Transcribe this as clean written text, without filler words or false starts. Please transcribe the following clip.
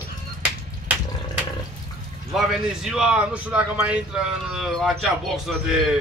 Va veni ziua, nu știu dacă mai intră în acea boxă de